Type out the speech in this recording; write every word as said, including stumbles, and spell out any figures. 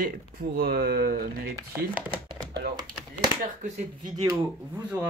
Pour euh, mes reptiles. Alors j'espère que cette vidéo vous aura